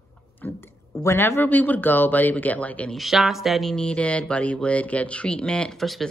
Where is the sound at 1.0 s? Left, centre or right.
Left.